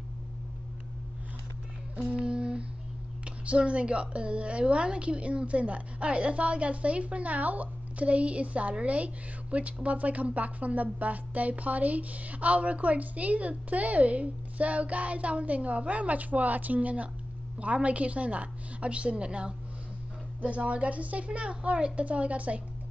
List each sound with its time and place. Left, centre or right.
2.0 s music: right
3.4 s a woman's voice: right